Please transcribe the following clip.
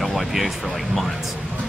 Double IPAs for like months.